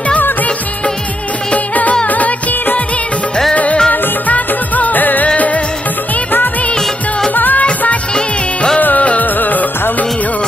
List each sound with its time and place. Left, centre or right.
1.5 s music: left
2.0 s music of bollywood: left
3.5 s music: left
4.3 s music of bollywood: left
7.3 s music: left
8.8 s music: left
9.2 s music of bollywood: left